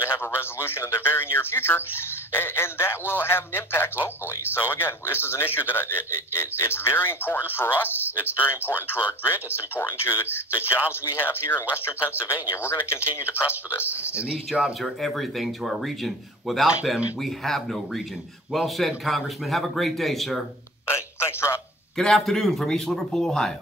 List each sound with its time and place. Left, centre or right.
0.0 s speech: left
14.1 s speech: centre
14.8 s speech: centre
20.8 s a man's voice: left
21.9 s speech: centre